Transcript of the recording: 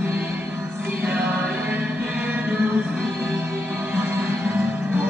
Сияет.